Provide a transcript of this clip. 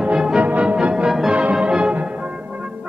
(no speech)